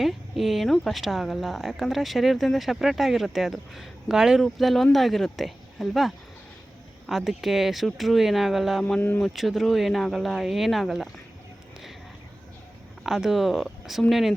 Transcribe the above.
ಏನೂ ಕಷ್ಟ ಆಗಲ್ಲ. ಯಾಕಂದರೆ ಶರೀರದಿಂದ ಸಪ್ರೇಟಾಗಿರುತ್ತೆ ಅದು, ಗಾಳಿ ರೂಪದಲ್ಲಿ ಒಂದಾಗಿರುತ್ತೆ ಅಲ್ವಾ? ಅದಕ್ಕೆ ಸುಟ್ಟರೂ ಏನಾಗಲ್ಲ, ಮಣ್ಣು ಮುಚ್ಚಿದ್ರೂ ಏನಾಗಲ್ಲ, ಏನಾಗಲ್ಲ. ಅದು ಸುಮ್ಮನೆ.